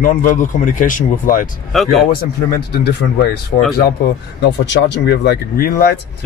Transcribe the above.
Non-verbal communication with light. We always implement it in different ways. For example, now for charging we have like a green light.